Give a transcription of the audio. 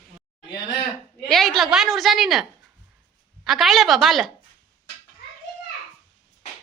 ಏ, ಇತ್ಲಾಗ ಬಾ ನೂರ್ಜಾ ನೀನು. ಆ ಕಾಳೆ ಬಾ ಬಾಲ.